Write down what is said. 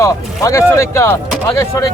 বাগেশ্বর একা, বাগেশ্বর।